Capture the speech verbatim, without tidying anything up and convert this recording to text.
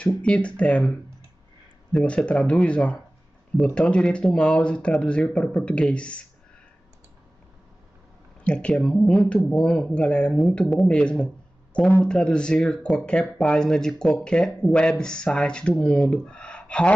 To eat them. Daí você traduz, ó, botão direito do mouse, traduzir para o português. Aqui é muito bom, galera, é muito bom mesmo. Como traduzir qualquer página de qualquer website do mundo. How.